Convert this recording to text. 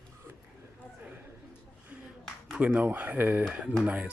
Płynął Dunajec.